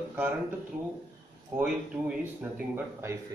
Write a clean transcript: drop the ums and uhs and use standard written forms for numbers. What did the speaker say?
Current through coil 2 is nothing but I.